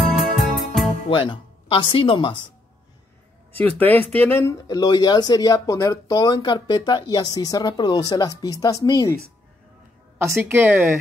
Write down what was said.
Bueno, así nomás. Si ustedes tienen, lo ideal sería poner todo en carpeta y así se reproducen las pistas MIDI. Así que.